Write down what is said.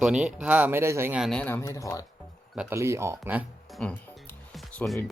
ตัวนี้ถ้าไม่ได้ใช้งานแนะนำให้ถอดแบตเตอรี่ออกนะ ส่วน